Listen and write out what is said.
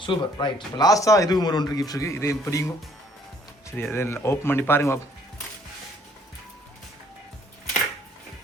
Super, right. இப்போ லாஸ்ட்டாக இதுவும் ஒரு ஒன்று கிஃப்ட் இருக்குது. இதையும் பிடிங்க. சரி, அதை ஓப்பன் பண்ணி பாருங்க பாப்போம்.